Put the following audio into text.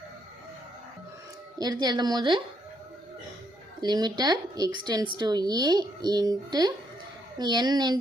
எடுத்து எழுதும் போது limit x tends to a into n.